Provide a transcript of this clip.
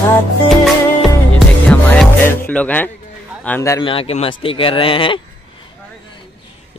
ये देखिए हमारे फ्रेंड्स लोग हैं, अंदर में आके मस्ती कर रहे हैं।